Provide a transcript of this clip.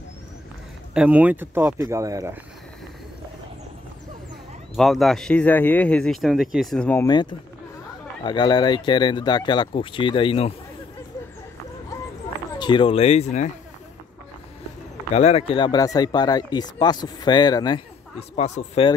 É muito top, galera. Val da XRE registrando aqui esses momentos. A galera aí querendo dar aquela curtida aí no tirolês, né? Galera, aquele abraço aí para Espaço Fera, né? Espaço Fera.